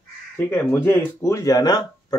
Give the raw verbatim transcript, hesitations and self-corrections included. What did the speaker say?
ठीक है, मुझे स्कूल जाना।